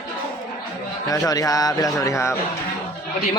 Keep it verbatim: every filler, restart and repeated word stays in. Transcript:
สวัสดีครับพี่รักสวัสดีครับ สวัสดี